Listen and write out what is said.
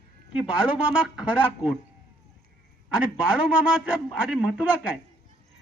की बाळूमामा खरा कोण आणि बाळूमामाचं आणि महत्व काय?